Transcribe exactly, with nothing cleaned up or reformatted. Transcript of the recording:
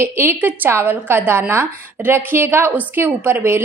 एक चावल का दाना रखिएगा, उसके ऊपर बेल।